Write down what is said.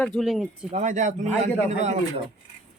ঝুলে নিচ্ছি। জামাই দাও, তুমি আন্টিকে নেবা, আমাকে দাও।